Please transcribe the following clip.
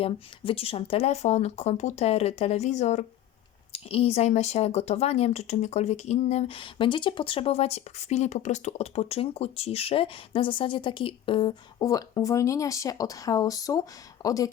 Wyciszam telefon, komputer, telewizor i zajmę się gotowaniem czy czymkolwiek innym. Będziecie potrzebować w chwili po prostu odpoczynku, ciszy, na zasadzie takiej uwolnienia się od chaosu, od